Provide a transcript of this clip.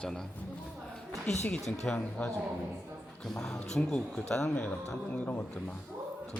잖아. 이 시기쯤 개항해가지고 그 막 중국 그 짜장면이랑 짬뽕 이런 것들 막.